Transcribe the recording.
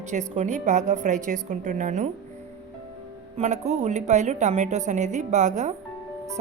చేసుకొని బాగా ఫ్రై చేసుకుంటున్నాను. మనకు ఉల్లిపాయలు, టమాటోస్ అనేది బాగా